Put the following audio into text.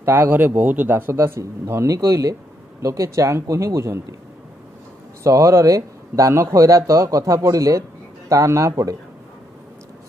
ତା ଘରେ ବହୁତ ଦାସଦାସୀ। ଧନୀ କହିଲେ ଲୋକେ ଚାଙ୍ଗ୍‌କୁ ହିଁ ବୁଝନ୍ତି। ସହରରେ ଦାନ ଖଇରାତ କଥା ପଡ଼ିଲେ ତା ନାଁ ପଡ଼େ।